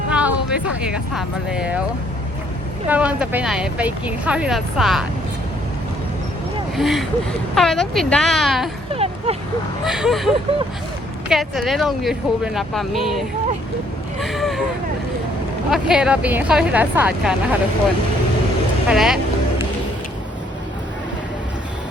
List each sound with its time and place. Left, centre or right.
0.1 s music: centre
1.1 s speech: centre
2.9 s speech: centre
6.7 s speech: centre
9.0 s a sound: right
9.8 s speech: centre
14.2 s a sound: centre
15.7 s speech: centre
18.9 s speech: centre